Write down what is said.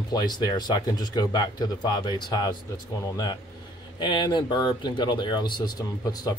Place there, so I can just go back to the 5/8 highs that's going on that. And then burped and got all the air out of the system and put stuff.